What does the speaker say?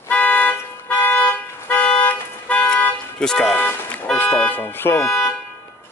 This guy, or start some. So.